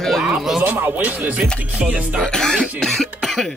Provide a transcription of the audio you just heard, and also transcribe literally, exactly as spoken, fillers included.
Well, I was on my wish list. Bitch, the key to stop the mission.